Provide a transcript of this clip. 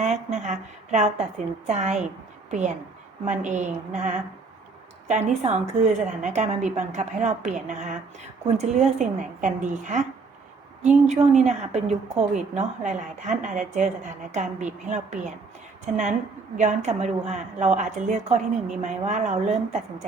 กนะคะ เราตัดสินใจเปลี่ยนมันเองนะคะ การที่2คือสถานการณ์มันบีบบังคับให้เราเปลี่ยนนะคะ คุณจะเลือกสิ่งไหนกันดีคะ ยิ่งช่วงนี้นะคะเป็นยุคโควิดเนาะหลาย ๆ ท่านอาจจะเจอสถานการณ์บีบให้เราเปลี่ยน ฉะนั้นย้อนกลับมาดูค่ะ เราอาจจะเลือกข้อที่1ดีไหมว่าเราเริ่มตัดสินใจ